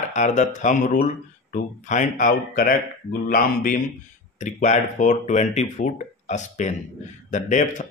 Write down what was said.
Are the thumb rule to find out correct glulam beam required for 20-foot span. The depth